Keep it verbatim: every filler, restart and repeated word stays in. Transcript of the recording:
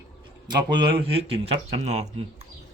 เราพูดเลยวิธีกินครับช้ำนออืม